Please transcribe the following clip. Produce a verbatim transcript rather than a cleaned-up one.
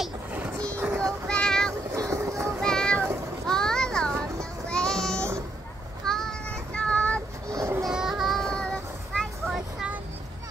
Jingle bell, jingle bell, all on the way. All the songs in the hall, like for sunny.